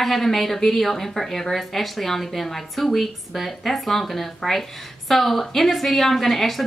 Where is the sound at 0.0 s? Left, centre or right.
Centre.